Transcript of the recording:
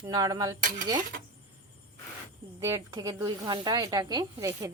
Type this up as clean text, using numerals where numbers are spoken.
Normal ফ্রিজে 1.5 থেকে 2 ঘন্টা এটাকে রেখে।